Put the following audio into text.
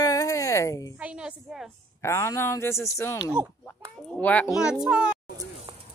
Hey. How you know it's a girl? I don't know. I'm just assuming. Oh, Why? My tongue.